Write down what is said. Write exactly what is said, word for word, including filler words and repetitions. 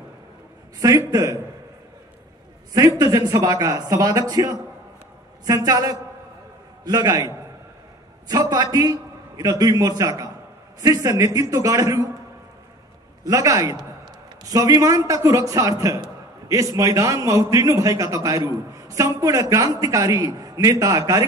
संयुक्त संयुक्त जनसभाका सभाध्यक्ष, सञ्चालक लगायत छ पार्टी र दुई मोर्चाका शीर्ष नेतृत्वगणहरू लगायत स्वाभिमानताको रक्षार्थ यस मैदानमा उत्रिनुभएका तपाईँहरू सम्पूर्ण क्रान्तिकारी नेता कार्य।